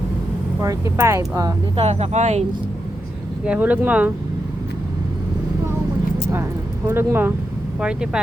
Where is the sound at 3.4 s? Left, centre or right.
Centre.